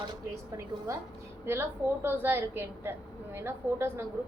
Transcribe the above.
Order place பண்ணிக்கோங்க. இதெல்லாம் photos தான் இருக்குது என்கிட்ட. வேணால் ஃபோட்டோஸ் நான் குரூப்.